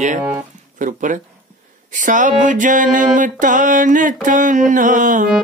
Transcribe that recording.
फिर ऊपर सब जन्म तन तन्ना।